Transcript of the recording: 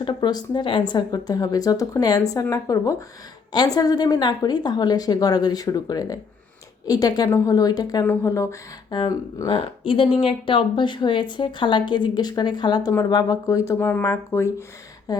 প্রশ্নের অ্যান্সার করতে হবে। যতক্ষণ অ্যান্সার না করব, অ্যান্সার যদি আমি না করি তাহলে সে গড়াগড়ি শুরু করে দেয়, এইটা কেন হলো, ওইটা কেন হলো। ইদানিং একটা অভ্যাস হয়েছে, খালাকে জিজ্ঞেস করে, খালা তোমার বাবা কই, তোমার মা কই।